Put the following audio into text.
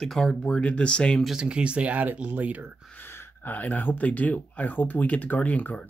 the card worded the same just in case they add it later. And I hope they do. I hope we get the Guardian card.